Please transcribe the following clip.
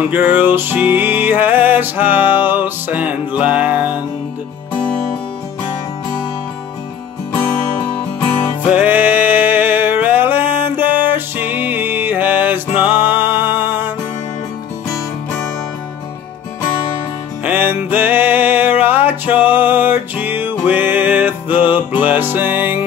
Girl, she has house and land. Fair Ellender, she has none. And there I charge you with the blessing.